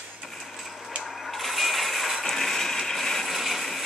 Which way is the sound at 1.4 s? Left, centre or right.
Centre.